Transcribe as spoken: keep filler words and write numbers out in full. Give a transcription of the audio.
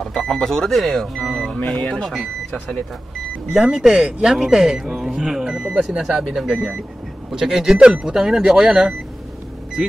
Parang truck ng basura din eh. Oh. Oo, may ano siya, nagsasalita. Yamite! Yamite! Oo. Ano pa ba sinasabi ng ganyan? O check engine tol, putang ina, hindi ako yan ha. Sige.